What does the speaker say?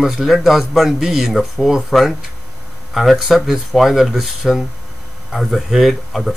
Must let the husband be in the forefront and accept his final decision as the head of the